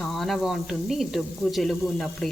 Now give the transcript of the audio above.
చాలా బాగుంటుంది. దగ్గు జలుబు ఉన్నప్పుడు.